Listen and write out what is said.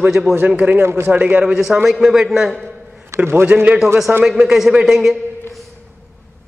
बजे भोजन करेंगे, हमको 11:30 बजे सामायिक में बैठना है, फिर भोजन लेट होगा, सामायिक में कैसे बैठेंगे?